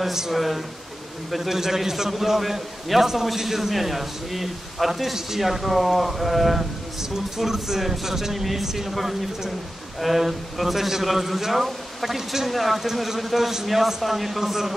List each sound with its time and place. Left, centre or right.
0.0 s a man's voice: centre
0.3 s a man's voice: centre
7.0 s a man's voice: centre